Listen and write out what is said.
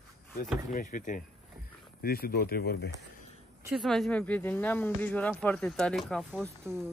Trebuie să filmezi pe tine. Zici tu două, trei vorbe. Ce să mai zic, măi, prieteni, ne-am îngrijorat foarte tare că a fost.